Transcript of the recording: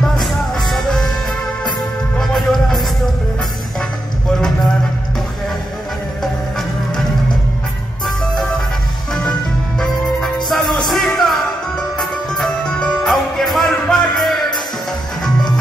Vas a saber cómo llora este hombre por una mujer. Salucita, aunque mal pague.